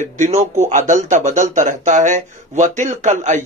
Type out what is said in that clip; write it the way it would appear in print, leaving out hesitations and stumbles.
दिनों को अदलता बदलता रहता है। वतिलकल।